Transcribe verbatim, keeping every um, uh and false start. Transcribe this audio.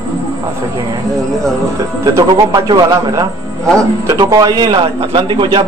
Ah, sé quién es. Te, te tocó con Pacho Galán, ¿verdad? ¿Ah? Te tocó ahí en la Atlántico Jazz.